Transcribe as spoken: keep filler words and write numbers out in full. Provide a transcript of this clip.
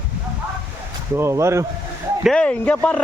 ஓ பாருங்க. டேய், இங்கே பாரு.